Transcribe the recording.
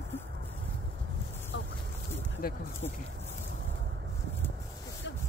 내가 갖고 올게.